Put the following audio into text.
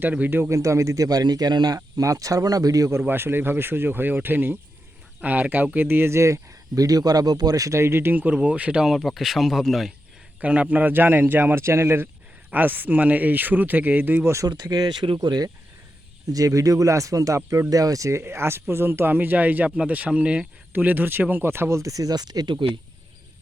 এটার ভিডিও কিন্তু আমি দিতে পারিনি, কেননা মাছ ছাড়বো না ভিডিও করবো, আসলে এইভাবে সুযোগ হয়ে ওঠেনি। আর কাউকে দিয়ে যে ভিডিও করাবো পরে সেটা এডিটিং করব সেটাও আমার পক্ষে সম্ভব নয়। কারণ আপনারা জানেন যে আমার চ্যানেলের আজ মানে এই শুরু থেকে, এই 2 বছর থেকে শুরু করে যে ভিডিওগুলো আজ পর্যন্ত আপলোড দেওয়া হয়েছে, আজ পর্যন্ত আমি যা এই যে আপনাদের সামনে তুলে ধরছি এবং কথা বলতেছি জাস্ট এটুকুই।